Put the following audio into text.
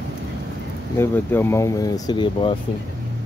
Never a dull moment in the city of Boston.